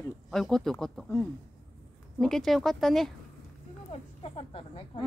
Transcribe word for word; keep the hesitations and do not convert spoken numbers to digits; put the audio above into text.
あ、よかったよかった。うん。みけちゃんよかったね。ちっちゃかったらね。